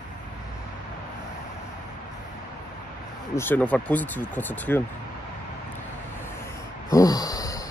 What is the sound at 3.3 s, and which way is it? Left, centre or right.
Speech, centre.